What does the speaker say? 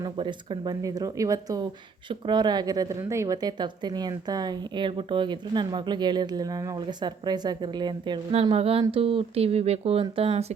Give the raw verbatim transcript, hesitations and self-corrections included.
ಬರೆಸ್ಕೊಂಡು ಬಂದಿದ್ದರು. ಇವತ್ತು ಶುಕ್ರವಾರ ಆಗಿರೋದ್ರಿಂದ ಇವತ್ತೇ ತರ್ತೀನಿ ಅಂತ ಹೇಳ್ಬಿಟ್ಟು ಹೋಗಿದ್ರು. ನನ್ನ ಮಗ್ಳಿಗೆ ಹೇಳಿರಲಿಲ್ಲ ನಾನು, ಅವಳಿಗೆ ಸರ್ಪ್ರೈಸ್ ಆಗಿರಲಿ ಅಂತ ಹೇಳ್ಬಿಟ್ಟು. ನನ್ನ ಮಗ ಅಂತೂ ಟಿ ವಿ ಬೇಕು ಅಂತ.